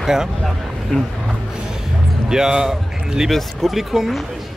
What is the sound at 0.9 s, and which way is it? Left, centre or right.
Speech, left.